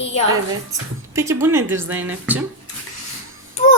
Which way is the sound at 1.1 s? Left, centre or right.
Centre.